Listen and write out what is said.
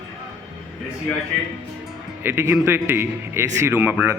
AC আছে। এটি কিন্তু একটি এসি রুম আপনারা।